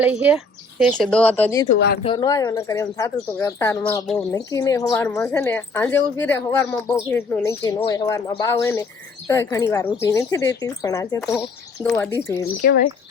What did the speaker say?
છે ભેંસે દોવા તો દીધું, વાંધો ન આવ્યો, નકર એમ થતું હતું કે અત્યારમાં બહુ નક્કી નહીં. સવારમાં છે ને સાંજે ઊભી રહે, સવારમાં બહુ ભેંસનું નક્કી ન હોય. સવારમાં બા હોય ને તોય ઘણી વાર ઊભી નથી રહેતી, પણ આજે તો દોવા દીધું એમ કહેવાય.